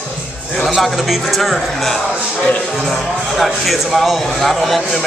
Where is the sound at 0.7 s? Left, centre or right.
Centre.